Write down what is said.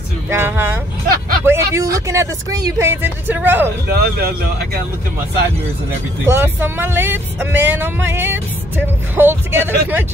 Uh-huh. But if you looking at the screen, you paying attention to the road. No, no, no. I gotta look at my side mirrors and everything. Gloss on my lips, a man on my hips, to hold together my.